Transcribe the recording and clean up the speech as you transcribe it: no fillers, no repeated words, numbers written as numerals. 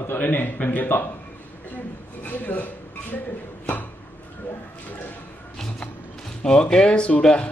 Untuk ini ben ketok. Oke, sudah.